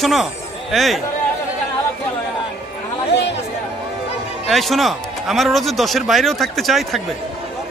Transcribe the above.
শোনো, এই এই শোনো, আমার ওরা যদি 10-এর বাইরেও থাকতে চাই থাকবে।